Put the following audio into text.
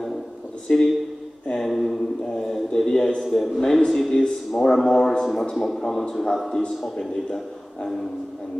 the city. And the idea is that many cities, more and more, it's much more common to have this open data and